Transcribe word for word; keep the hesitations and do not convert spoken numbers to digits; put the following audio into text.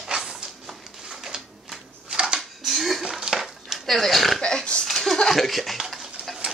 There they are, okay. Okay.